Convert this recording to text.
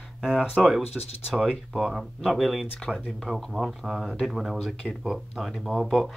I thought it was just a toy, but I'm not really into collecting Pokemon. I did when I was a kid, but not anymore. But